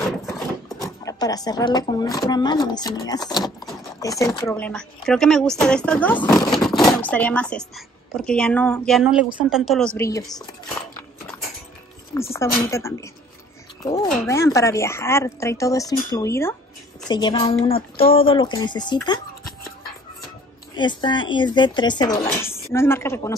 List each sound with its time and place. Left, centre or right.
0.7 s speech: centre
12.1 s speech: centre
20.7 s speech: centre